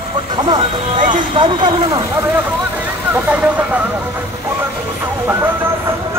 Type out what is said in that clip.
అమ్మ దయచేసి ట్రాఫిక్ ఆపండి అమ్మా, ఒక 5 నిమిషాలు ట్రాఫిక్.